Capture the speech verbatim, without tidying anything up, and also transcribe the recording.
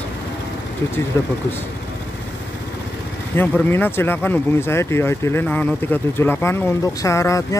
Cuci sudah bagus. Yang berminat silakan hubungi saya di I D Line A nol tiga tujuh delapan. Untuk syaratnya